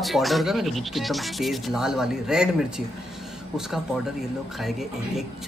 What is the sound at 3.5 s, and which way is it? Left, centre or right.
Speech, centre.